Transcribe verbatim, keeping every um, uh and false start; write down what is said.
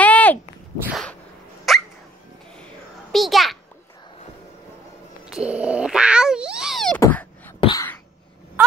Egg. Pika.